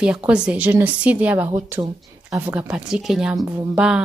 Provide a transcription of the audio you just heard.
Yakoze Jenoside y'Abahutu, avuga Patrick Nyamvumba.